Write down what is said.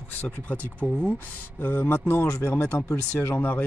Pour que ce soit plus pratique pour vous. Maintenant, je vais remettre un peu le siège en arrière.